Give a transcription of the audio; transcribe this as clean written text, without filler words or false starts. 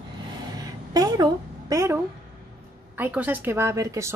Pero hay cosas que va a ver que son